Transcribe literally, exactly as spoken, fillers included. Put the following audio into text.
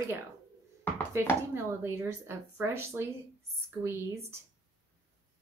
We go. fifty milliliters of freshly squeezed.